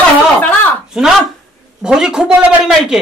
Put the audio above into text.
बड़ा। सुना भौजी खूब बोले बड़ी माई के।